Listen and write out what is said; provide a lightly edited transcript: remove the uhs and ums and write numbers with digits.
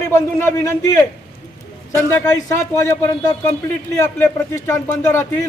बंधूंना विनंती आहे, संध्याकाळी 7 वाजेपर्यंत कम्प्लिटली आपले प्रतिष्ठान बंद राहतील.